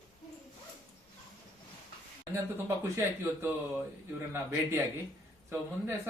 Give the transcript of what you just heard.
ನಂಗಂತೂ ತುಂಬಾ ಖುಷಿ ಆಯ್ತು ಇವತ್ತು ಇವರನ್ನ ಭೇಟಿಯಾಗಿ. ಸೊ ಮುಂದೆ ಸಹ.